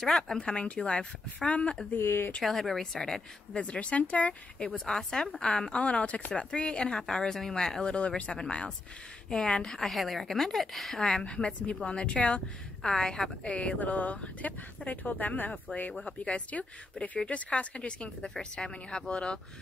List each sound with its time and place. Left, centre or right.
0.0 s a woman's voice: centre
0.4 s speech: left
2.0 s speech: left
2.4 s a woman's voice: centre
3.5 s speech: left
4.8 s a woman's voice: centre
11.0 s speech: centre